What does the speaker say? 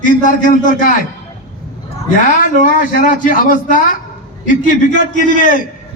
3 तारखेनंतर काय, या लोहा शहराची अवस्था इतकी बिकट केलेली आहे.